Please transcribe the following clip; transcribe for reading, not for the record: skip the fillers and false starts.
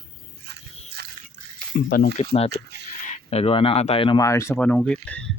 Panungkit natin. Gagawa na nga tayo ng maayos na panungkit.